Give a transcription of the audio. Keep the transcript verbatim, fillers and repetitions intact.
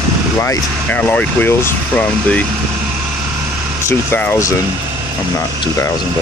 Light alloy wheels from the two thousand, I'm not two thousand, but